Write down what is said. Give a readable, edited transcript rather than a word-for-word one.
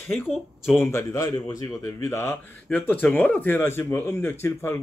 최고 좋은 달이다 이래 보시고 됩니다. 또 정화로 태어나신 분 음력 7, 8,